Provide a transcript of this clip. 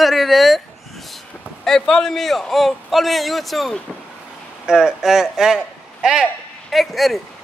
What it is? Hey, follow me on YouTube. At X Edit.